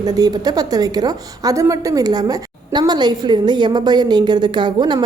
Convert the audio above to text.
இந்த தீபத்தை பற்ற வைக்கிறோம். அது மட்டும் இல்லாமல் நம்ம லைஃப்லேருந்து யமபயம் நீங்கிறதுக்காகவும் நம்ம